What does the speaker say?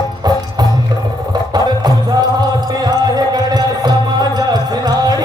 अरे तुझ्या हाती आहे गड्या समाजाची नाडी.